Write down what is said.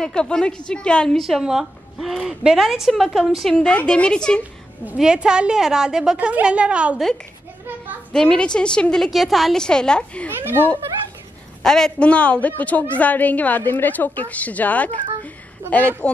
Kafana küçük gelmiş ama. Beren için bakalım şimdi. Demir için yeterli herhalde. Bakalım neler aldık. Demir için şimdilik yeterli şeyler. Bu evet, bunu aldık. Bu çok güzel rengi var. Demir'e çok yakışacak. Evet.